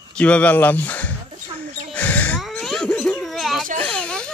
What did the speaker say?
কিভাবে আনলাম?